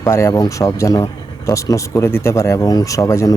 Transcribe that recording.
পারে এবং সব যেন তছনছ করে দিতে পারে এবং সবাই যেন।